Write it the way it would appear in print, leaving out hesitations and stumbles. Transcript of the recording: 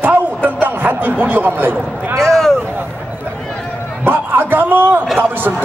Tahu tentang hati budi orang Melayu. Bab agama tak boleh sentuh.